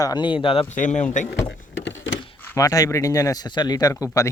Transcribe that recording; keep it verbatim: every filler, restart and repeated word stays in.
అన్నీ దాదాపు సేమే ఉంటాయి. Smart hybrid engine వస్తుంది సార్. లీటర్కు పది.